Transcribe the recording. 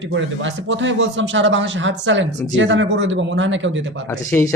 করে দেবো। আজকে প্রথমে বলছিলাম সারা বাংলাদেশে হাট চ্যালেঞ্জ, যে দামে গরু দেবো মনে হয় না কেউ দিতে পারবে। আচ্ছা, সেই।